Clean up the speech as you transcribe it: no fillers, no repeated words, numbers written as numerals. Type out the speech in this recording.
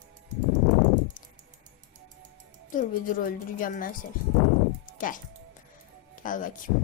Dur bir dur, öldüreceğim ben seni. Gel. Gel bakayım.